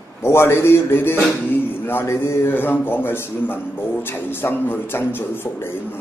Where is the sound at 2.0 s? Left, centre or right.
Left.